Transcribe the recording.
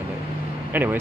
Anyways.